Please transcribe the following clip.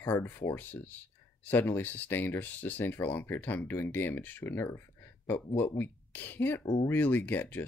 Hard forces, suddenly sustained or sustained for a long period of time, doing damage to a nerve. But what we can't really get just